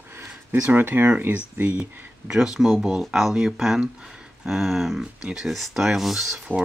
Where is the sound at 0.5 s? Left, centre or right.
Right.